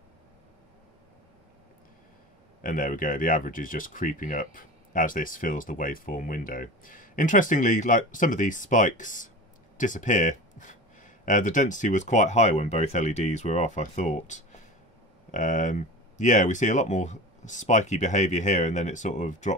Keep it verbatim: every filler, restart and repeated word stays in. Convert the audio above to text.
And there we go, the average is just creeping up as this fills the waveform window. Interestingly, like some of these spikes disappear. Uh, the density was quite high when both L E Ds were off, I thought. Um, yeah, we see a lot more spiky behaviour here, and then it sort of drops.